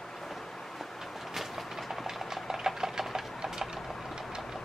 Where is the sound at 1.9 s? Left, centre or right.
Centre.